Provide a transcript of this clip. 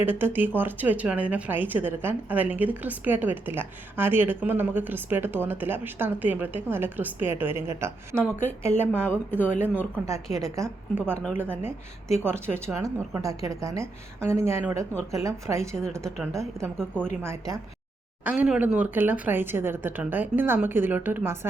എടുത്ത് തീ കുറച്ച് വെച്ച് വേണം ഇതിനെ ഫ്രൈ ചെയ്തെടുക്കാൻ. അതല്ലെങ്കിൽ ഇത് ക്രിസ്പി ആയിട്ട് വരത്തില്ല. ആദ്യം എടുക്കുമ്പോൾ നമുക്ക് ക്രിസ്പി ആയിട്ട് തോന്നത്തില്ല, പക്ഷെ തണുത്ത് കഴിയുമ്പോഴത്തേക്ക് നല്ല ക്രിസ്പി ആയിട്ട് വരും കേട്ടോ. നമുക്ക് എല്ലാ മാവും ഇതുപോലെ നുറുക്കുണ്ടാക്കിയെടുക്കാം. മുമ്പ് പറഞ്ഞ പോലെ തന്നെ തീ കുറച്ച് വെച്ച് വേണം നുറുക്കുണ്ടാക്കിയെടുക്കാൻ. അങ്ങനെ ഞാനിവിടെ നുറുക്കെല്ലാം ഫ്രൈ ചെയ്തെടുത്തിട്ടുണ്ട്. ഇത് നമുക്ക് കോരി മാറ്റാം. അങ്ങനെ ഇവിടെ നുറുക്കെല്ലാം ഫ്രൈ ചെയ്തെടുത്തിട്ടുണ്ട്. ഇനി നമുക്കിതിലോട്ടൊരു മസാല